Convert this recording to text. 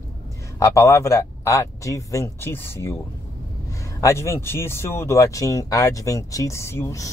A palavra adventício. Adventício, do latim adventitius,